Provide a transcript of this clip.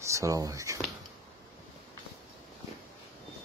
Selamünaleyküm.